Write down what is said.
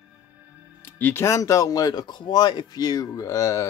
You can download quite a few